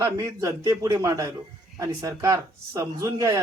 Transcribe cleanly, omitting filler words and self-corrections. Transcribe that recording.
मी जनतेपुढे मांडायलो आणि सरकार समजून घ्या.